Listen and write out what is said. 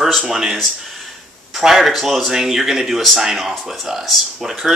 First one is, prior to closing, you're going to do a sign off with us. What occurs